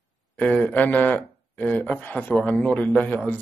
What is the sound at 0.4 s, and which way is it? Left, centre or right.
A man's voice, left.